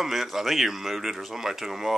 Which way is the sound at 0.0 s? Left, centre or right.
Centre.